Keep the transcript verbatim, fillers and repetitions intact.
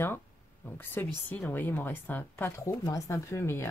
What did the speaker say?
Donc celui-ci, donc vous voyez, il m'en reste pas trop, il m'en reste un peu, mais...